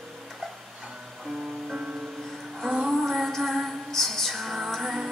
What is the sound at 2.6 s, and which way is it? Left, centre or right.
Child singing, centre.